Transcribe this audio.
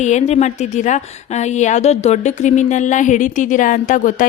ಏನ್ರಿ ಮಾಡ್ತಿದ್ದೀರಾ, ಯಾವುದೋ ದೊಡ್ಡ ಕ್ರಿಮಿನಲ್ನ ಹಿಡಿತಿದ್ದೀರಾ ಅಂತ ಗೊತ್ತಾಯ್ತು.